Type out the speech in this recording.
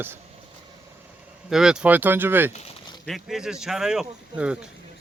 Evet Faytoncu Bey. Bekleyeceğiz, çare yok. Evet.